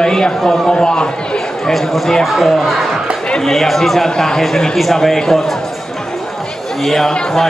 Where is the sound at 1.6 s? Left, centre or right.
Centre.